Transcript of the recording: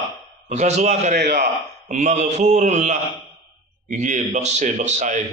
गज़वा करेगा, मग़फूरुन लह, ये बख्शे बख्शाए।